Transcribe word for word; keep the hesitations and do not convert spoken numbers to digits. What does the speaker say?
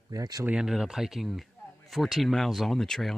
We actually ended up hiking fourteen miles on the trail.